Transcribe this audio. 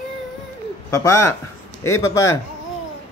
Papa! Eh, Papa!